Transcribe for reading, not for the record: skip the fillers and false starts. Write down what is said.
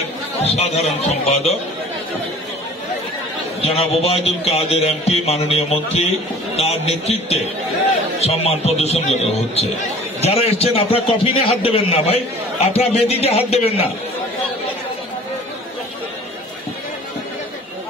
সাধারণ সম্পাদক জনাব ওবায়দুল কাদের এমপি, মাননীয় মন্ত্রী, তার নেতৃত্বে সম্মান প্রদর্শন করা হচ্ছে। যারা এসছেন আপনারা কফিনে হাত দেবেন না ভাই, আপনারা বেদিতে হাত দেবেন না।